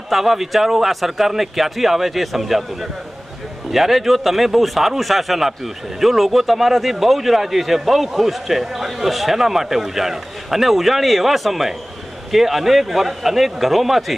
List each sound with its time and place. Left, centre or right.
0.1 s a man's voice: centre